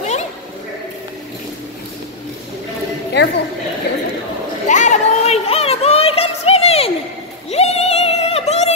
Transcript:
Swim? Careful, careful. Attaboy, attaboy, come swimming! Yeah, buddy!